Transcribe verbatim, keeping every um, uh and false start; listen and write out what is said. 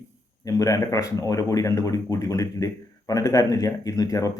എമ്പുരാന്റെ collection ഓരോ കോടി രണ്ട് കോടി കൂട്ടിക്കൊണ്ടിരിക്കുന്നുണ്ട്. പറഞ്ഞിട്ട് കാര്യമില്ല. ഇരുന്നൂറ്റി അറുപത്തി.